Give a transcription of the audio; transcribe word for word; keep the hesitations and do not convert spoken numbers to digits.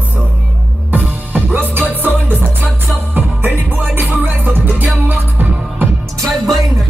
Rough cut sound, just a chop chop. Any boy different rise up the game mark. Drive by.